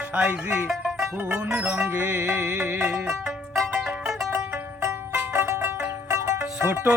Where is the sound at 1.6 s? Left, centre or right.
Right.